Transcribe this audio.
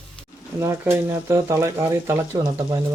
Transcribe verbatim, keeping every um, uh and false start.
നമുക്ക് ഇതിനകത്ത് തള കറി തിളച്ച് വന്നിട്ട് അപ്പോൾ അതിന്റെ.